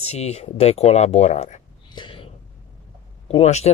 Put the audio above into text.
De colaborare. Cunoașterea.